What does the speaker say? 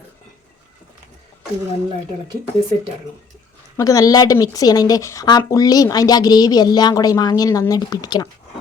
ഇത് നല്ലതായിട്ട് ഇളക്കി ഇത് സെറ്റാക്കണം. നമുക്ക് നല്ലതായിട്ട് മിക്സ് ചെയ്യണം. അതിന്റെ ആ ഉള്ളിയും അതിന്റെ ആ ഗ്രേവി എല്ലാം കൂടെ ഈ മാങ്ങയിൽ നന്നായിട്ട് പിടിക്കണം.